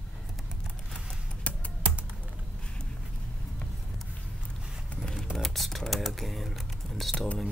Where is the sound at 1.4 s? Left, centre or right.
Left.